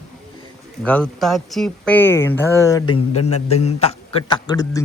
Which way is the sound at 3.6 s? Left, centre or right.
Left.